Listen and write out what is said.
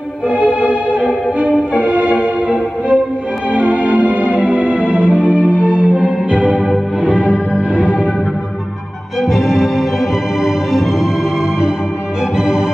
(no speech)